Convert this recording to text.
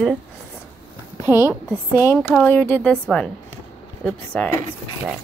Paint the same color you did this one. Oops, sorry, let's fix that.